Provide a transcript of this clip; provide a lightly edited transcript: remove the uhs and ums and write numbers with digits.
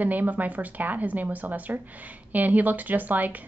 The name of my first cat, his name was Sylvester, and he looked just like